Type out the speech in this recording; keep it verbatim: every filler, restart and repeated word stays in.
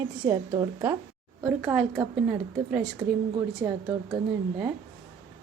ചേർത്ത് കൊടുക്കുക. ഒരു കാൽ കപ്പിനടുത്ത് ഫ്രഷ് ക്രീമും കൂടി ചേർത്ത് കൊടുക്കുന്നുണ്ട്.